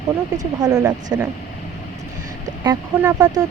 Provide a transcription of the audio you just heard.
কোনো কিছু ভালো লাগছে না। তো এখন আপাতত।